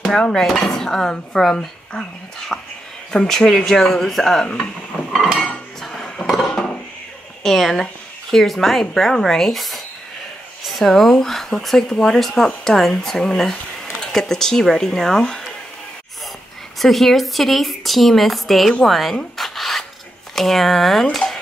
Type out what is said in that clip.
Brown rice from, oh, it's hot, from Trader Joe's. And here's my brown rice. So looks like the water's about done, so I'm gonna get the tea ready now. So here's today's Teamas day one, and